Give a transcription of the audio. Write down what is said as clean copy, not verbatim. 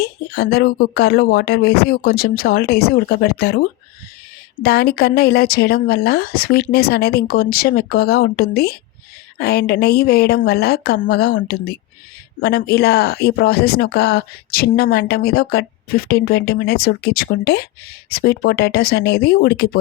అందరూ కుక్కర్లో వాటర్ వేసి కొంచెం సాల్ట్ వేసి ఉడకబెడతారు. దానికన్నా ఇలా చేయడం వల్ల స్వీట్నెస్ అనేది ఇంకొంచెం ఎక్కువగా ఉంటుంది. అండ్ నెయ్యి వేయడం వల్ల కమ్మగా ఉంటుంది. మనం ఇలా ఈ ప్రాసెస్ని ఒక చిన్న మంట మీద ఒక 15-20 మినిట్స్ ఉడికించుకుంటే స్వీట్ పొటాటోస్ అనేది ఉడికిపోతాయి.